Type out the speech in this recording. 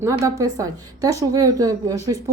Надо писати. Те, що ви от, щось.